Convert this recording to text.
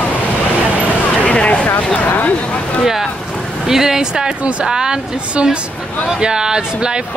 En iedereen staat ons aan. Ja, iedereen staart ons aan. En soms, ja, ze blijven.